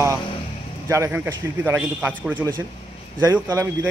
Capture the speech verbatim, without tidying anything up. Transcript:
যারা এখানকার শিল্পী তারা কিন্তু কাজ করে চলেছেন। যাই হোক, তাহলে আমি বিদায়।